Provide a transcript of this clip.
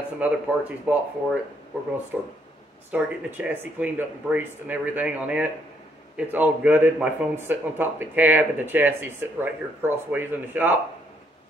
Some other parts he's bought for it. We're going to start getting the chassis cleaned up and braced and everything on it. It's all gutted. My phone's sitting on top of the cab and the chassis sitting right here crossways in the shop.